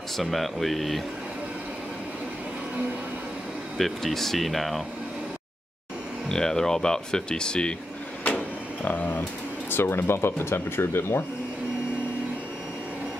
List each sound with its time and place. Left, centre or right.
0.2 s speech: centre
3.7 s speech: centre
6.2 s speech: centre
8.8 s speech: left
9.7 s speech: left